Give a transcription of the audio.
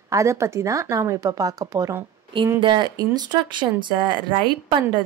அதை பற்றி தான் நாம் இப்போ பார்க்க போகிறோம். இந்த இன்ஸ்ட்ரக்ஷன்ஸை ரைட் பண்ணுறது.